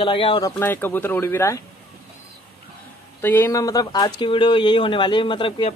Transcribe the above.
चला गया और अपना एक कबूतर उड़ भी रहा है। तो यही मैं मतलब आज की वीडियो यही होने वाली है, मतलब कि।